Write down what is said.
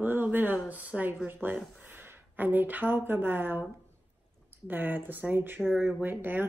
A little bit of a saver's left. And they talk about that the sanctuary went down.